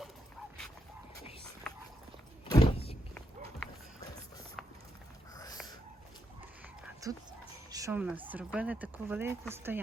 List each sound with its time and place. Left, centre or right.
2.5 s vehicle: centre
3.2 s a sound: centre
4.6 s clip-clop: centre
6.8 s whispering: centre
7.7 s a woman's voice: centre